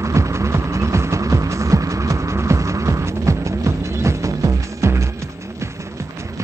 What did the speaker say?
(no speech)